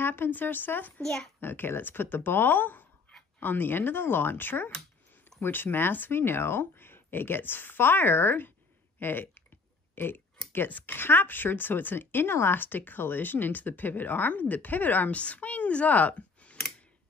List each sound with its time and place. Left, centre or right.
0.0 s speech: left
1.0 s a child's voice: centre
1.4 s speech: left